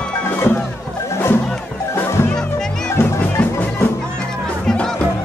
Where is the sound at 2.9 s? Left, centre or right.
Left.